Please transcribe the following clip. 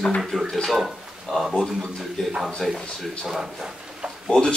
님을 비롯해서 모든 분들께 감사의 뜻을 전합니다. 모두.